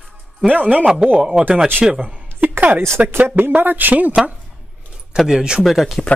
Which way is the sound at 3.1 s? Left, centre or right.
Right.